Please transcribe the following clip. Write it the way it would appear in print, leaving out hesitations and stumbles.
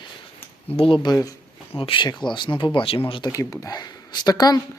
Було би взагалі класно. Побачимо, може, так і буде. Стакан.